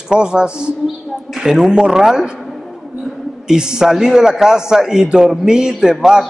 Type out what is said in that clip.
Cosas en un morral y salí de la casa y dormí debajo.